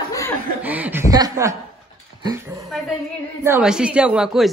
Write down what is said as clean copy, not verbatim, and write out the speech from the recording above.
Mas aí ninguém Não, mas vocês têm alguma coisa?